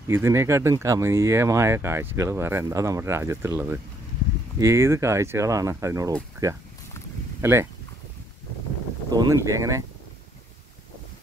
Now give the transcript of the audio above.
ഇതിനെക്കാട്ടും കമനീയമായ കാഴ്ചകൾ വേറെ എന്താ നമ്മുടെ രാജ്യത്തുള്ളത്? ഏത് കാഴ്ചകളാണ് അതിനോട് ഒക്കുക, അല്ലേ? തോന്നുന്നില്ലേ അങ്ങനെ?